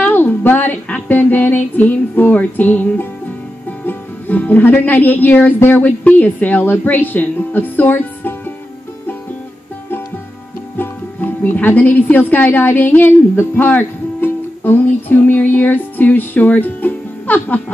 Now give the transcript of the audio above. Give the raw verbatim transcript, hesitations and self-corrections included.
But it happened in eighteen fourteen. In a hundred ninety-eight years, there would be a celebration of sorts. We'd have the Navy SEAL skydiving in the park. Only two mere years too short.